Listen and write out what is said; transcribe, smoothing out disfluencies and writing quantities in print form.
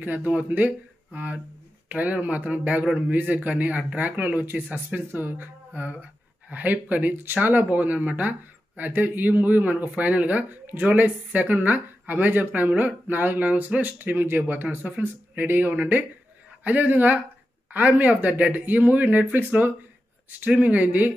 అర్థమవుతుంది. ట్రైలర్ మాత్రం background music కానీ ఆ డ్రాకులాలో వచ్చే సస్పెన్స్ హైప్ కానీ చాలా బాగుందన్నమాట. అయితే ఈ మూవీ మనకు ఫైనల్గా జూలై 2న అమెజాన్ ప్రైమ్లో 4 లాంగ్వేజ్లో స్ట్రీమింగ్ చేయబోతున్నారు. సో ఫ్రెండ్స్ రెడీగా ఉండండి. అదేవిధంగా army of the dead ఈ మూవీ నెట్ఫ్లిక్స్లో స్ట్రీమింగ్ అయింది.